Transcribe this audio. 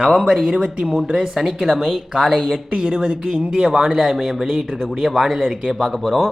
November 23 சனிக்கிழமை காலை 8:20க்கு இந்திய வானிலை மையம் வெளியிட்டிருக்கக்கூடிய வானிலை அறிக்கையை பார்க்க போகிறோம்.